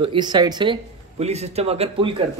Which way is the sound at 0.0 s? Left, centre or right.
Centre.